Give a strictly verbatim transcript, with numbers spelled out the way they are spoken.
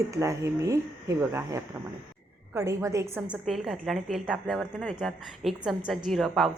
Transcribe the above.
घेतलं आहे मी. हे बघा, याप्रमाणे कढईमध्ये एक चमचा तेल घातलं आणि तेल तापल्यावरती ना त्याच्यात एक चमचा जिरं, पाव.